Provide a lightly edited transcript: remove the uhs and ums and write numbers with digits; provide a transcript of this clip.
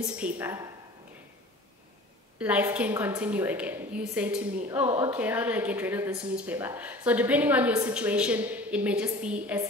Newspaper, life can continue again. You say to me, oh, okay, how do I get rid of this newspaper? So depending on your situation, it may just be as